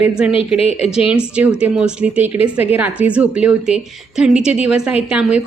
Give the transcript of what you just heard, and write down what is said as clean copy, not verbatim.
जण इकडे जेंट्स जे होते मोस्टली ते इकडे सगळे रात्री झोपले होते. थंडीचे दिवस आहेत त्यामुळे.